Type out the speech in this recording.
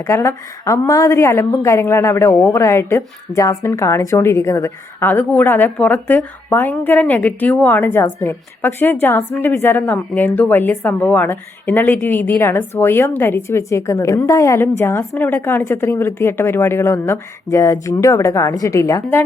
കാരണം അമ്മാതിരി അലമ്പും കാര്യങ്ങളാണ് അവിടെ ഓവറായിട്ട് ജാസ്മിൻ കാണിച്ചുകൊണ്ടിരിക്കുന്നത്. അതുകൂടാതെ പുറത്ത് ഭയങ്കര നെഗറ്റീവുമാണ് ജാസ്മിന്. പക്ഷേ ജാസ്മിന്റെ വിചാരം എന്തോ വലിയ സംഭവമാണ് എന്നുള്ള രീതിയിലാണ് സ്വയം ധരിച്ചു വെച്ചേക്കുന്നത്. എന്തായാലും ജാസ്മിൻ ഇവിടെ കാണിച്ചത്രയും വൃത്തികെട്ട പരിപാടികളൊന്നും ജിൻഡോ അവിടെ കാണിച്ചിട്ടില്ല. എന്താണ്?